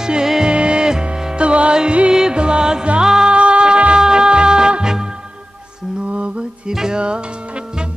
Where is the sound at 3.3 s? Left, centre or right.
Right.